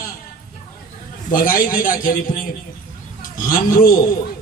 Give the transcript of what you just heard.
बगाइदिँदाखेरि पनि हाम्रो।